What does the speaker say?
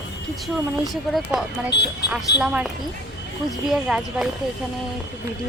কিছু মানে ইসে করে মানে আসলাম আর কি কুচবিহার রাজবাড়িতে। এখানে একটু ভিডিও।